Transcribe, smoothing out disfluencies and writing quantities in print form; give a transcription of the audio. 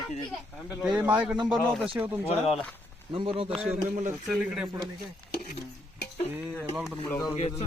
ते माझ्याकडे नंबर नव्हता सेव तुमचा. नंबर नव्हता सेव. मी म्हणलं चल इकडे पुढे. ते लॉकडाऊन.